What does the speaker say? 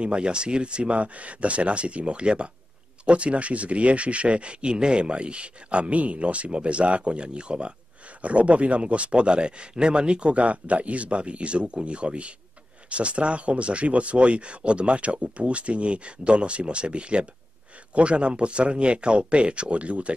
I Asircima da se nasitimo hljeba. Oci naši zgriješiše i nema ih, a mi nosimo bezakonja njihova. Robovi nam, gospodare, nema nikoga da izbavi iz ruku njihovih. Sa strahom za život svoj od mača u pustinji donosimo sebi hljeb. Koža nam pocrnje kao peć od ljute.